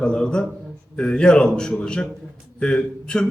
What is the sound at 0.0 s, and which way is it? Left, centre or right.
A man's voice, centre.